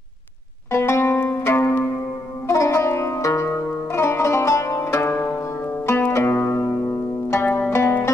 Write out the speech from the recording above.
(no speech)